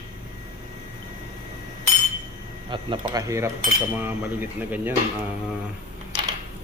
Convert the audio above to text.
At napakahirap pagka mga maliliit na ganyan.